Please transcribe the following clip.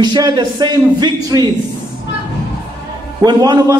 Share the same victories. When one of us